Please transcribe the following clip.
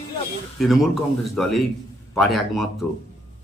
তৃণমূল কংগ্রেস দলেই পারে একমাত্র।